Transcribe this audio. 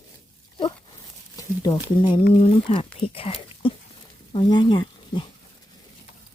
โอ้ ถือดอกกินไหนมันอยู่น้ำหักพริกค่ะ เอายากๆเนี่ย